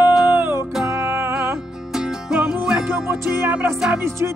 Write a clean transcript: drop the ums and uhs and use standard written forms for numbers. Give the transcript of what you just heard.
Como é que eu vou te abraçar vestido?